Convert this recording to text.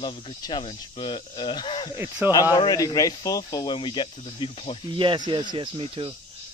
Love a good challenge, but it's so hard. I'm already grateful for when we get to the viewpoint. Yes, me too.